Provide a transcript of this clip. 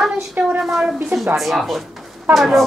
Și teorema bisectoarei a fost. Paralelogram.